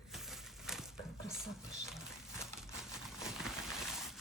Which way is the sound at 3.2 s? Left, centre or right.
Centre.